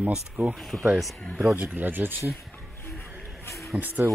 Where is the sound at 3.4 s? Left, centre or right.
Left.